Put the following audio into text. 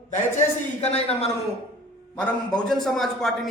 దయచేసి ఇకనైనా మనం బహుజన్ సమాజ్ పార్టీని.